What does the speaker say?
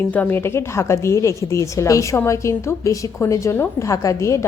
কিন্তু আমি এটাকে ঢাকা দিয়ে রেখে দিয়েছিলাম। এই সময় কিন্তু বেশিক্ষণের জন্য ঢাকা দিয়ে।